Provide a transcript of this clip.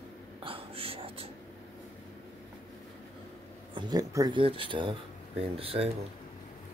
Oh, shit. I'm getting pretty good at stuff, being disabled.